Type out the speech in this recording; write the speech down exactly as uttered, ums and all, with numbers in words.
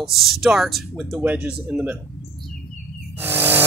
Start with the wedges in the middle.